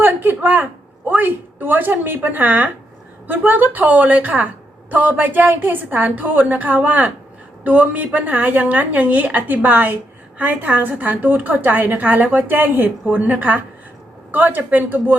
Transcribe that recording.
อนๆคิดว่า อุ้ย ตั๋วฉันมีปัญหา เพื่อนๆก็โทรเลยค่ะ โทรไปแจ้งที่สถานทูตนะคะว่า ตั๋วมีปัญหาอย่างนั้นอย่างนี้อธิบายให้ทางสถานทูตเข้าใจนะคะ แล้วก็แจ้งเหตุผลนะคะ ก็จะเป็นกระบวน